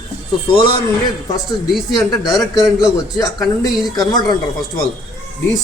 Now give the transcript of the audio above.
So solar నుండి first DC అంటే direct కరెంట్లోకి వచ్చి అక్కడ నుండి ఇది కన్వర్టర్ అంటారు. First of all DC.